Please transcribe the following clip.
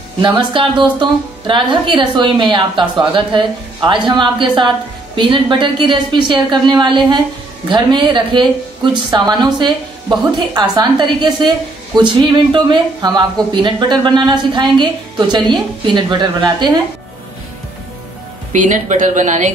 नमस्कार दोस्तों, राधा की रसोई में आपका स्वागत है। आज हम आपके साथ पीनट बटर की रेसिपी शेयर करने वाले हैं। घर में रखे कुछ सामानों से बहुत ही आसान तरीके से कुछ ही मिनटों में हम आपको पीनट बटर बनाना सिखाएंगे। तो चलिए पीनट बटर बनाते हैं। पीनट बटर बनाने